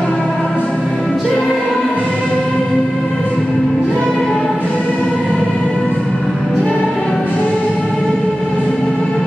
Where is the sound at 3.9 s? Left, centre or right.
Centre.